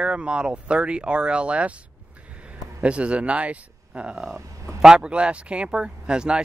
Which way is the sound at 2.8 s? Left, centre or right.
Centre.